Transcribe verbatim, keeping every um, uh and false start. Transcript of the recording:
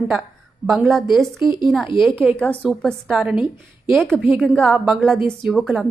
బంగ్లాదేశ్కి ఈయన ఏకైక super star అని ఏకభీగంగా బంగ్లాదేశ్ యువకులందరూ.